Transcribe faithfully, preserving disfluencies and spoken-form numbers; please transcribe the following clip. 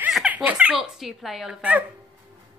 What sports do you play, Oliver?